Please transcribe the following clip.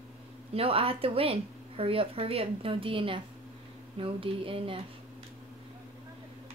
No, I have to win. Hurry up, hurry up. No DNF. No DNF.